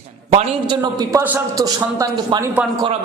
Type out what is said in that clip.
পানির জন্য পিপাসার্থ সন্তানকে পানি পান করাবেন।